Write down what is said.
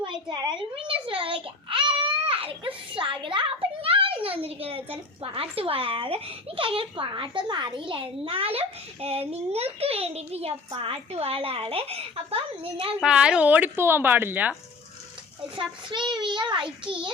My channel മിന്നസിലേക്ക് എല്ലാവർക്കും സ്വാഗതം. അപ്പം ഞാൻ ഇന്ന് വന്നിരിക്കുന്നത് വെച്ചാൽ പാട്ട് പാടാണ്. എനിക്കങ്ങനെ പാട്ടൊന്നും അറിയില്ല, എന്നാലും നിങ്ങൾക്ക് വേണ്ടിയിട്ട് ഞാൻ പാട്ട് പാടാണ്. അപ്പം ഞാൻ അപ്പം ആരും ഓടിപ്പോവാൻ പാടില്ല. സബ്സ്ക്രൈബ് ചെയ്യുക, ലൈക്ക് ചെയ്യുക.